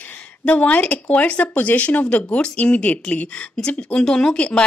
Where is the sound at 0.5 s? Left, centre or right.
Left.